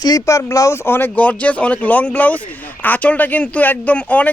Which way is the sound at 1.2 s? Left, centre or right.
Left.